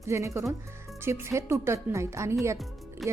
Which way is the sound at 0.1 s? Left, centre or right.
Right.